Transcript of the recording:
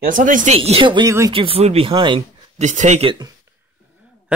You know, sometimes they eat when you leave your food behind, just take it.